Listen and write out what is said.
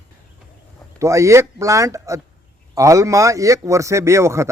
તો આ એક પ્લાન્ટ હાલમાં એક વર્ષે બે વખત.